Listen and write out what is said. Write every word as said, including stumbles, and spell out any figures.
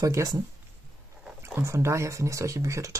Vergessen. Und von daher finde ich solche Bücher total